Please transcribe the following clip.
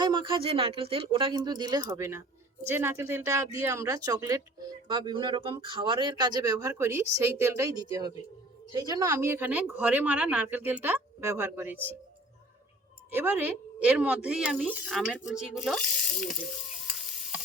মাখা যে নারকেল তেল ওটা কিন্তু দিলে হবে না। যে নারকেল তেলটা দিয়ে আমরা চকলেট বা বিভিন্ন রকম খাবারের কাজে ব্যবহার করি সেই তেলটাই দিতে হবে। সেই জন্য আমি এখানে ঘরে মারা নারকেল তেলটা ব্যবহার করেছি। এবারে এর মধ্যেই আমি আমের কুচিগুলো দিয়ে দেব।